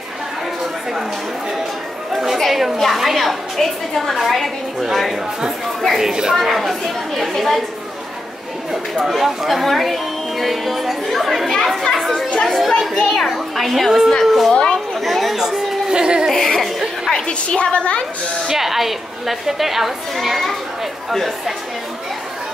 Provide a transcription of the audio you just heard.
Say good morning. Okay, yeah, I know. It's the dilemma, right? Of being a teacher. Here, Connor, you stay with me, okay, bud? Good morning. Dad's class is just right there. I know, isn't that cool? All right, did she have a lunch? Yeah, I left it there, Allison, yeah, right on the second.